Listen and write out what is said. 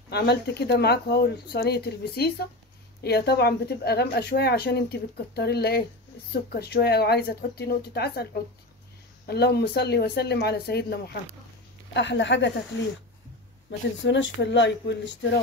عملت كده معاكم اهو صينية البسيسه. هي طبعا بتبقى غامقه شوية عشان انت بتكتري لها إيه السكر شوية، أو عايزه تحطي نقطة عسل حطي. اللهم صل وسلم على سيدنا محمد. أحلى حاجة تاكليها. ما تنسوناش في اللايك والاشتراك.